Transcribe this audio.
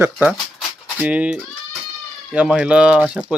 शकता की या महिला अशा.